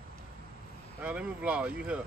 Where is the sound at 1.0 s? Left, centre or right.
Centre.